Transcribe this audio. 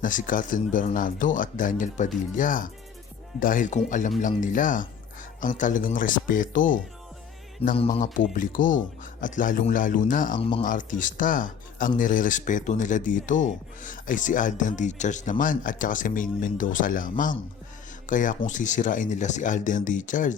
Na si Kathryn Bernardo at Daniel Padilla. Dahil kung alam lang nila ang talagang respeto ng mga publiko at lalong-lalo na ang mga artista, ang nirerespeto nila dito ay si Alden Richards naman at saka si Maine Mendoza lamang. Kaya kung sisirain nila si Alden Richards,